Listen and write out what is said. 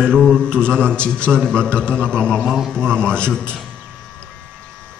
Lelo toza na ntinsani, batata na bamama, mpona majoute.